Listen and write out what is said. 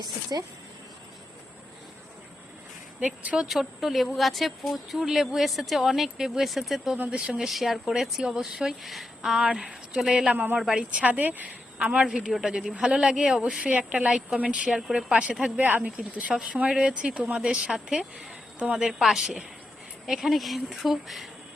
এসেছে। দেখছো ছোট্ট লেবু গাছে প্রচুর লেবু এসেছে, অনেক লেবু এসেছে, তোমাদের সঙ্গে শেয়ার করেছি অবশ্যই। আর চলে এলাম আমার বাড়ির ছাদে। আমার ভিডিওটা যদি ভালো লাগে অবশ্যই একটা like, comment, share করে পাশে থাকবে। আমি কিন্তু সব সময় রয়েছি তোমাদের সাথে, তোমাদের পাশে। এখানে কিন্তু।